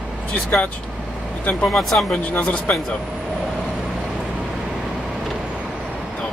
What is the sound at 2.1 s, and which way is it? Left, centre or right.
Speech, left.